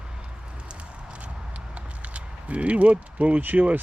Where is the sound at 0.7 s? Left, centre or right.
Right.